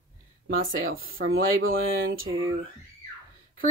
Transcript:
myself, from labeling to